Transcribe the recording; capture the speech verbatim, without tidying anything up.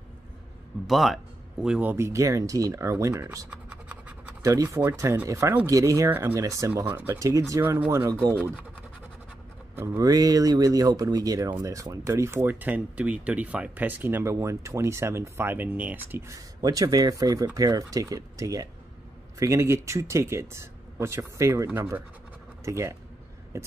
But we will be guaranteed our winners. thirty-four ten. If I don't get it here, I'm gonna symbol hunt. But ticket zero and one are gold. I'm really, really hoping we get it on this one. thirty-four, ten, three, thirty-five. Pesky number one, twenty-seven, five, and nasty. What's your very favorite pair of ticket to get? If you're gonna get two tickets, what's your favorite number to get? It's